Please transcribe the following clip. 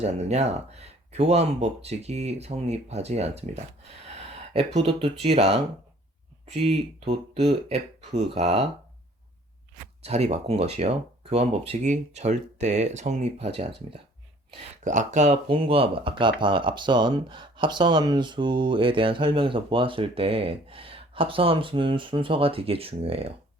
않느냐? 교환 법칙이 성립하지 않습니다. F dot G랑 G dot F가 자리 바꾼 것이요. 교환 법칙이 절대 성립하지 않습니다. 그 아까 본과 아까 앞선 합성함수에 대한 설명에서 보았을 때 합성함수는 순서가 되게 중요해요.